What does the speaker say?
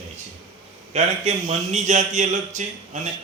છે, કારણ કે મનની જાતિ અલગ છે અને.